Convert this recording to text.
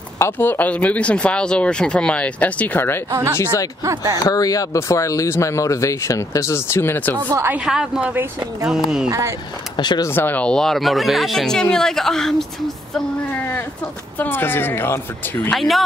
Upload. I was moving some files over from my SD card, right? Oh, not that. She's like, hurry up before I lose my motivation. Not that. This is 2 minutes of. Oh, well, I have motivation, you know. And I, That sure doesn't sound like a lot of motivation. But when you're at the gym, you're like, oh, I'm so sore, so sore. It's because he hasn't gone for 2 years. I know.